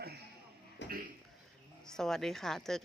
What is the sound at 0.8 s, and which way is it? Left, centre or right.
Cough, left.